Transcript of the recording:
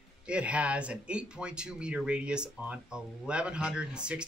It has an 8.2 meter radius on 1160.